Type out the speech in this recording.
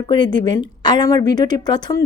করে দিবেন। আর আমার ভিডিওটি প্রথম।